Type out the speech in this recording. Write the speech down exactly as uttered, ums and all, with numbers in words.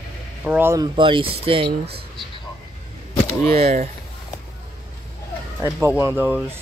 For all them buddy stings. Yeah. I bought one of those.